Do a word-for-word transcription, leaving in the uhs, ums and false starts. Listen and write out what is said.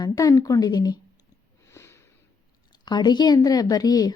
ಅಂತ ಅಂದ್ಕೊಂಡಿದ್ದೀನಿ. ಅಡುಗೆ ಅಂದರೆ ಬರೀ.